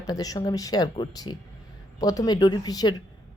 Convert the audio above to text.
আপনাদের সঙ্গে আমি শেয়ার করছি। প্রথমে ডরি ফিশের।